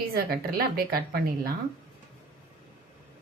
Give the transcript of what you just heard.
பீஸா கட்டரில் அப்படியே கட் பண்ணிடலாம்.